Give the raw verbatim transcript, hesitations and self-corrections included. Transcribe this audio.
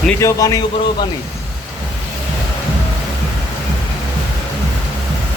নিচেও পানি, উপরেও পানি।